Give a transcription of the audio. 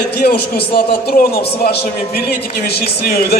Девушку с лототроном, с вашими билетиками счастливыми. Да.